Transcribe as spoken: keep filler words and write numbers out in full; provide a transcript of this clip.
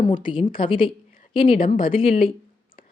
மூர்த்தியின் கவிதை. என்னிடம் பதில் இல்லை.